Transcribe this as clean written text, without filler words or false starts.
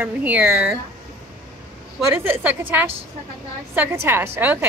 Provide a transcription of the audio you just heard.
From here. What is it? Succotash? Succotash. Succotash. Okay.